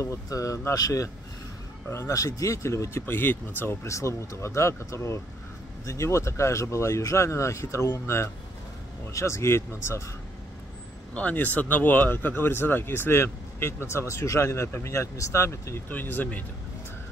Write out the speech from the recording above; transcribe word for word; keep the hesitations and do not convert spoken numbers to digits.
Вот наши, наши деятели, вот типа Гетманцева пресловутого, да, которого до него такая же была Южанина хитроумная, вот сейчас Гетманцев. Ну, они с одного, как говорится так, если Гетманцева с Южаниной поменять местами, то никто и не заметит.